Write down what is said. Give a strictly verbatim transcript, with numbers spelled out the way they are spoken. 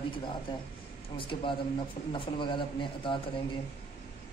की रात है। उसके बाद हम नफल नफल वगैरह अपने अदा करेंगे।